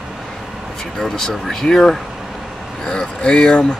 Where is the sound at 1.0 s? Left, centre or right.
Centre.